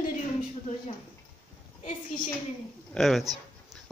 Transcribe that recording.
Gönderiyormuş bu da hocam. Eski şeyleri. Evet.